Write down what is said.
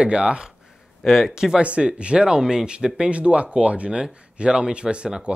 Polegar, que vai ser, geralmente, depende do acorde, né? Geralmente vai ser na corda.